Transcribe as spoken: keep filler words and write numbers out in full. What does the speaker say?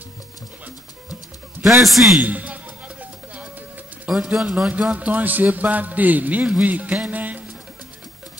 Tẹ́sì. Ọjọ́ lọ́jọ́ tó ń ṣe bá dé nílùú Ìkẹ́nnẹ́.